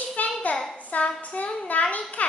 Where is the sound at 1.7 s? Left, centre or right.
Left.